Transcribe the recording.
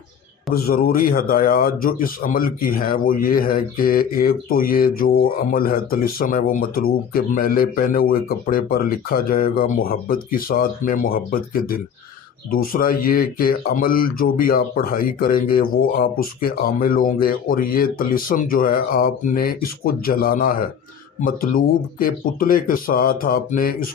अब ज़रूरी हदायत जो इस अमल की हैं वो ये है कि एक तो ये जो अमल है, तिलिस्म है, वो मतलूब के मैले पहने हुए कपड़े पर लिखा जाएगा मोहब्बत के साथ में, मोहब्बत के दिन। दूसरा ये कि अमल जो भी आप पढ़ाई करेंगे वो आप उसके आमिल होंगे और ये तिलिस्म जो है आपने इसको जलाना है, मतलूब के पुतले के साथ आपने इस।